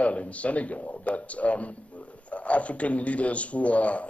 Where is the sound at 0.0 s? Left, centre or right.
Left.